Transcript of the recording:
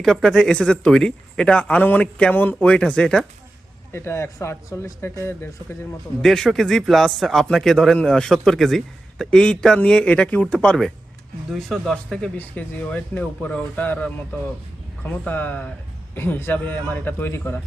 হেলিকপ্টারটা এসএসের তৈরি, এটা আনুমানিক কেমন ওয়েট আছে? এটা এটা 148 থেকে 150 কেজির মতো। 150 কেজি প্লাস আপনাকে ধরেন 70 কেজি। তো এইটা নিয়ে এটা কি উঠতে পারবে? 210 থেকে 20 কেজি ওয়েট নিয়ে উপরে ওঠার মতো ক্ষমতা হিসাবে আমার এটা তৈরি করা।